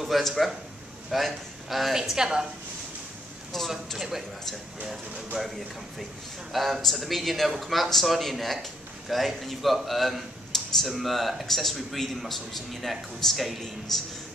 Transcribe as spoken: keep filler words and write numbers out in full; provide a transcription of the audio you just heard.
Vertebra, okay? Uh, Feet together? Or hip Doesn't, doesn't really width? matter. Yeah, wherever you're comfy. Um, so the median nerve will come out the side of your neck, okay, and you've got um, some uh, accessory breathing muscles in your neck called scalenes.